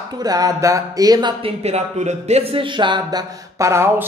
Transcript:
Saturada e na temperatura desejada para